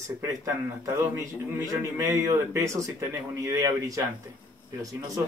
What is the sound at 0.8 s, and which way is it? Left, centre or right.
Speech, right.